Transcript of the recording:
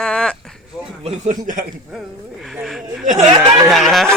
เบิ่งคนอย่าง ยัง